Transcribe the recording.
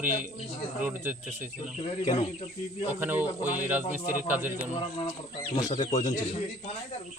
Road যেতে চেয়েছিলাম। কেন? ওখানেও ওই রাজমিস্ত্রির কাজের জন্য। তোমার সাথে কয়জন ছিল?